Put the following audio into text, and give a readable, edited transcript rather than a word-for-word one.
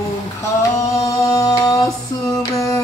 가슴에.